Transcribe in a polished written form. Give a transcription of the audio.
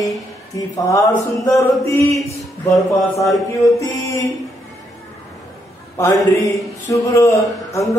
ती फार सुंदर होती, बर्फासारखी होती, पांढरी शुभ्र अंग.